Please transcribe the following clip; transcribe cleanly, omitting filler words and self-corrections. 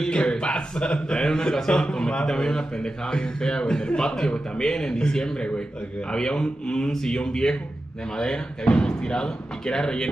¿Qué pasa? También en una ocasión cometí también una pendejada bien fea, güey, en el patio, güey, también en diciembre, güey. Había un sillón viejo de madera que habíamos tirado y que era relleno.